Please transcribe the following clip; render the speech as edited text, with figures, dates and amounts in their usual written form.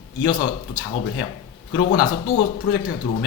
이어서 또 작업을 해요. 그러고 나서 또 프로젝트가 들어오면.